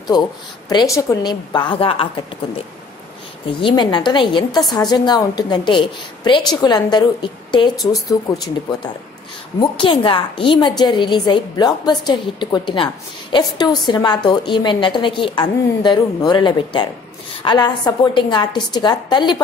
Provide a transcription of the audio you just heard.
తో ప్రేక్షకుల్ని బాగా ఆకట్టుకుంది. ఈమె నటన ఎంత సహజంగా ఉంటుందంటే ప్రేక్షకులందరూ ఇట్టే చూస్తూ కూర్చుండిపోతారు. ముఖ్యంగా ఈ మధ్య రిలీజ్ అయి బ్లాక్ బస్టర్ హిట్ కొట్టిన F2 సినిమాతో ఈమె నటనకి అందరూ నోరెళ్లబెట్టారు. అలా సపోర్టింగ్ ఆర్టిస్ట్గా తల్లి